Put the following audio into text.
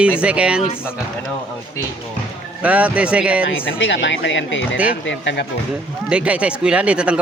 Seconds. Pag ano, ang T, O. 30 seconds. Pangit ang T, kapangit lagi ang T. T? Tanggap po. Di kay sa eskwelahan, di tatanggap.